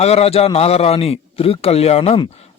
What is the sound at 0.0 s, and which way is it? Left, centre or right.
Speech, left.